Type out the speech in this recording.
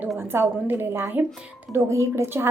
दोघांचं आवरून दिलेलं आहे. तर दोघंही इकडे चहा.